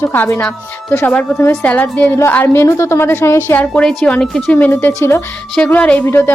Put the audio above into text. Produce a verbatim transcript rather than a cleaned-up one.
খাবে না। তো সবার প্রথমে স্যালাড দিয়ে দিল। আর মেনু তো তোমাদের সঙ্গে শেয়ার করেছি, অনেক কিছুই মেনুতে ছিল, সেগুলো আর এই ভিডিওতে।